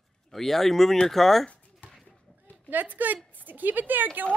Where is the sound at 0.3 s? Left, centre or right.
Centre.